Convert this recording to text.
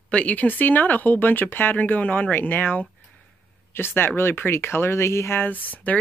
But you can see not a whole bunch of pattern going on right now. Just that really pretty color that he has. There